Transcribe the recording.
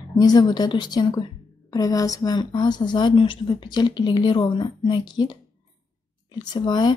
Не за вот эту стенку провязываем, а за заднюю, чтобы петельки легли ровно. Накид, лицевая.